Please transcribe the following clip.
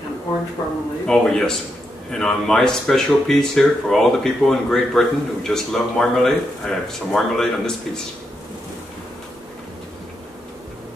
And orange marmalade. Oh yes. And on my special piece here, for all the people in Great Britain who just love marmalade, I have some marmalade on this piece.